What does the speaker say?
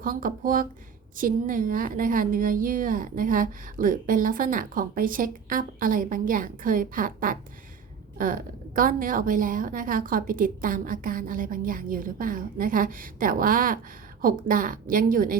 ข้องกับพวกชิ้นเนื้อนะคะ เนื้อเยื่อนะคะ หรือเป็นลักษณะของไป check up อะไรบางอย่างเคยผ่าตัด ก้อนเนื้อออกไปแล้วนะคะ คอยไปติดตามอาการอะไรบางอย่างอยู่หรือเปล่านะคะ แต่ว่า 6 ดาบยังอยู่ใน